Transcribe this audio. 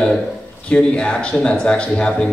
CUNY Action that's actually happening.